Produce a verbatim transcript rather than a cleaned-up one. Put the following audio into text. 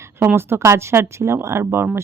সমস্ত কাজ সারছিলাম। আর বরমশাই।